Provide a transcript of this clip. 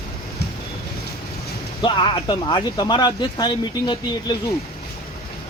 તો આ આજે તમારા અધ્યક્ષ સ્થાને મિટિંગ હતી એટલે શું?